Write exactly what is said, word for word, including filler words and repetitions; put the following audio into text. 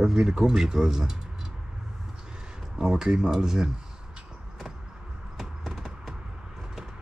Irgendwie eine komische Größe. Aber kriegen wir alles hin.